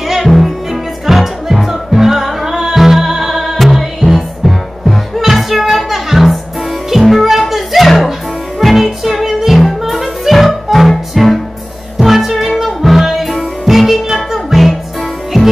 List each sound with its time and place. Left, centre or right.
0.0 s music: centre
3.5 s music: centre